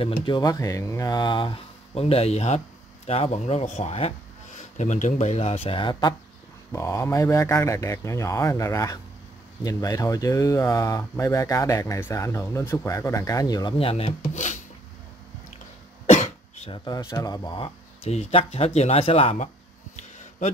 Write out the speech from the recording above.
Thì mình chưa phát hiện vấn đề gì hết, cá vẫn rất là khỏe. Thì mình chuẩn bị là sẽ tách bỏ mấy bé cá đẹt đẹt nhỏ nhỏ này ra. Nhìn vậy thôi chứ mấy bé cá đẹt này sẽ ảnh hưởng đến sức khỏe của đàn cá nhiều lắm nha anh em. Sẽ loại bỏ. Thì chắc hết chiều nay sẽ làm á. Nói.